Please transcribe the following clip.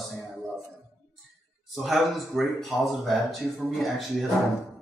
Saying I love him. So having this great positive attitude for me actually has been